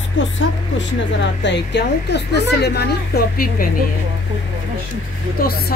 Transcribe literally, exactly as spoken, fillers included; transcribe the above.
उसको सब कुछ नजर आता है, क्योंकि उसने सुलेमानी टोपी पहनी है। तो।